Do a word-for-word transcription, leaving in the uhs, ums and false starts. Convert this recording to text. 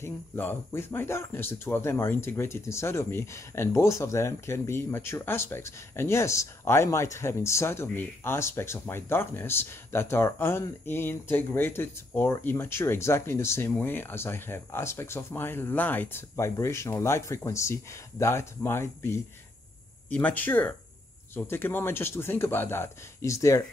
Love with my darkness. The two of them are integrated inside of me, and both of them can be mature aspects. And yes, I might have inside of me aspects of my darkness that are unintegrated or immature, exactly in the same way as I have aspects of my light vibrational light frequency that might be immature. So take a moment just to think about that. Is there